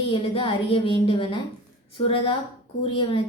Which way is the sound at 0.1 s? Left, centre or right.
Left.